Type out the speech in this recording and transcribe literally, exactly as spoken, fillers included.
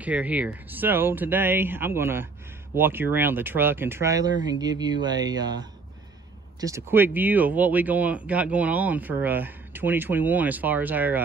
Care here. So today I'm gonna walk you around the truck and trailer and give you a uh, just a quick view of what we going got going on for uh, twenty twenty-one as far as our uh,